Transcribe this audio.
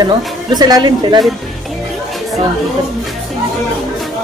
Ano? Doon sa ilalim, sa ilalim. Oh, dito.